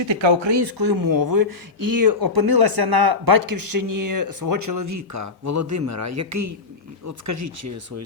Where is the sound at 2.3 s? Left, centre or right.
Right.